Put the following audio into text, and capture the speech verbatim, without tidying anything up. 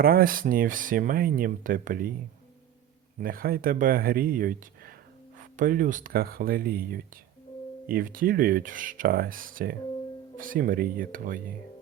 Красні в сімейнім теплі, нехай тебе гріють, в пелюстках леліють і втілюють в щасті всі мрії твої.